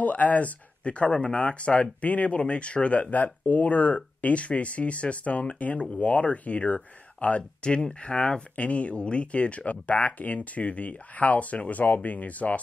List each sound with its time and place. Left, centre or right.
0.0 s speech: left
8.5 s speech: left